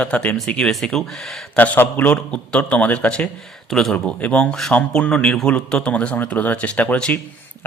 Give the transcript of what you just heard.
অর্থাৎ MCQ, SAQ, তার সবগুলোর উত্তর তোমাদের কাছে তুলে ধরবো এবং সম্পূর্ণ নির্ভুল উত্তর তোমাদের সামনে তুলে ধরার চেষ্টা করেছি।